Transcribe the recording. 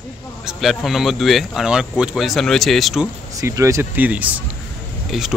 Platform number 2-এ, আর আমার coach position রয়েছে S2, seat রয়েছে 30, S2।